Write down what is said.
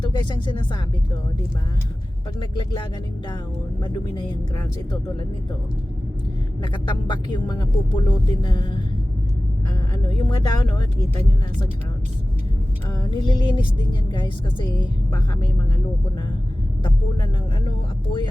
Ito guys ang sinasabi ko, di ba? Pag naglaglagan yung dahon, madumi na yung grounds. Ito tulad nito. Nakatambak yung mga pupulutin na ano, yung mga dahon, oh, at kita nyo nasa grounds. Nililinis din yan guys kasi baka may mga loko na tapunan ng ano, apoy.